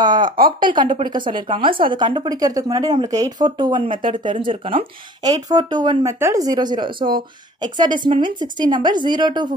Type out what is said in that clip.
Octal கண்டுபிடிக்க சொல்லியிருக்காங்க. So அது கண்டுபிடிக்கிறதுக்கு முன்னாடி நம்மளுக்கு 8421 மெத்தட் தெரிஞ்சிருக்கணும். 8421 method 00. So hexadecimal mean 16 number 0 to.